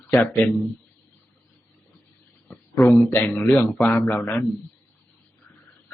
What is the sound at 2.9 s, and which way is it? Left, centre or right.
Speech, left.